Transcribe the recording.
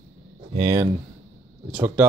And it's hooked up.